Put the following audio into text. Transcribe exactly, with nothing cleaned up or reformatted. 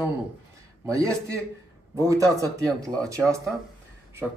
Nu. Mai este, vă uitați atent la aceasta și